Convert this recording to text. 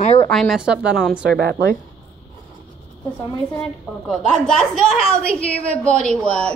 I messed up that arm so badly. For some reason, oh god, that's not how the human body works.